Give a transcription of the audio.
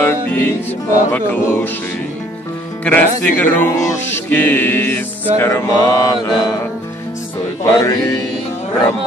Бить баклуши, красть игрушки из кармана. С той поры.